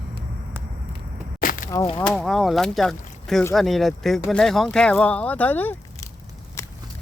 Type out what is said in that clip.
เอา เอา เอา หลังจากถืกอันนี้แหละ ถืกเป็นไดของแท้บ่ เอา ถอยดิ